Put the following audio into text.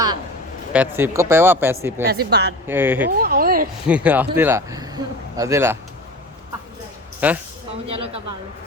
80ก็แปลว่า 80ไง 80 บาท เออ โอ้เอาเลย เอาสิล่ะ เอาสิล่ะ ฮะ เอากุญแจรถกระบะเลย